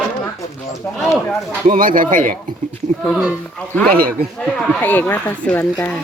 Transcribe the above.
มาใส่พระเอก มันได้เอก พระเอกมาแตะสวนจ้า